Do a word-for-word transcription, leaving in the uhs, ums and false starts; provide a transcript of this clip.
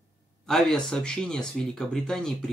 Авиасообщение с Великобританией.